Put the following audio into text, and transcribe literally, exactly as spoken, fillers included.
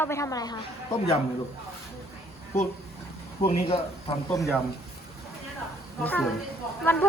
เอาไปทำอะไรคะ ต้มยำเลยลูก พวก พวกนี้ก็ทำต้มยำ นี่ส่วน วันพรุ่ง